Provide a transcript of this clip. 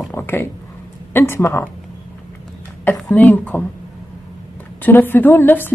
Okay، أنت معاه، اثنينكم تنفذون نفس.